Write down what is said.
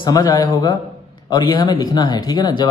समझ आया होगा और ये हमें लिखना है, ठीक है ना। जब।